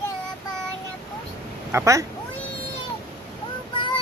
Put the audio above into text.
Apa?